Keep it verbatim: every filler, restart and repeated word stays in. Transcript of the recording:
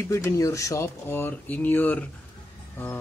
Keep it in your shop or in your uh,